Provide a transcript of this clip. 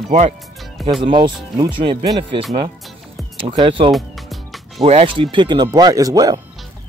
Bark has the most nutrient benefits, man. Okay, so we're actually picking the bark as well.